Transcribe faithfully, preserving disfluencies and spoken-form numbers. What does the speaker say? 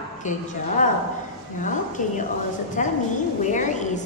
Good job. Now, can you also tell me where is